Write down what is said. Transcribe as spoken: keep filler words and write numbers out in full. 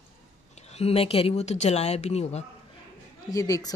मैं कह रही वो तो जलाया भी नहीं होगा। ये देख सकते।